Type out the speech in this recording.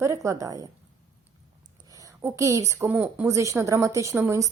Перекладає. У Київському музично-драматичному